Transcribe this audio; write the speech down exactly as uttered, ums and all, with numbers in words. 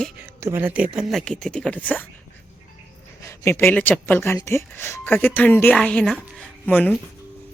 तुम्हाला ते पण दाखवते तिकडचं. मी पहिले चप्पल घालते, का की थंडी आहे ना म्हणून.